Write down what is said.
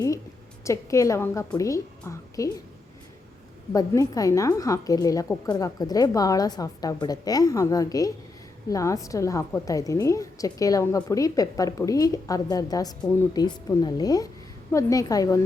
ಚಕ್ಕೆ ಲವಂಗ ಪುಡಿ ಹಾಕಿ, ಬದನೆಕಾಯಿನ ಹಾಕಿರಲಿಲ್ಲ. ಕುಕ್ಕರ್ಗೆ ಹಾಕಿದ್ರೆ ಭಾಳ ಸಾಫ್ಟಾಗಿಬಿಡುತ್ತೆ, ಹಾಗಾಗಿ ಲಾಸ್ಟಲ್ಲಿ ಹಾಕೋತಾ ಇದ್ದೀನಿ. ಚಕ್ಕೆ ಲವಂಗ ಪುಡಿ, ಪೆಪ್ಪರ್ ಪುಡಿ ಅರ್ಧ ಅರ್ಧ ಸ್ಪೂನು ಟೀ ಸ್ಪೂನಲ್ಲಿ, ಬದನೆಕಾಯಿ ಒಂದು.